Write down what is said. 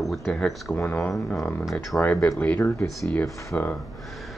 What the heck's going on? I'm going to try a bit later to see if